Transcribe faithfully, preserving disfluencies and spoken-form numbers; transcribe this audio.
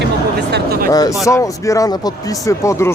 Mogły wystartować w wyborach. E, Są zbierane podpisy pod